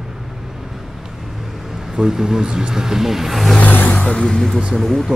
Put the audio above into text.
Foi o que nos disse naquele momento. Até porque ele estaria negociando outro.